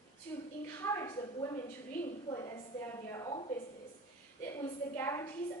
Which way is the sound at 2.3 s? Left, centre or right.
Centre.